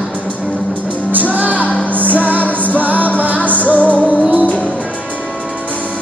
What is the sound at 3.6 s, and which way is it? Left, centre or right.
Music, left.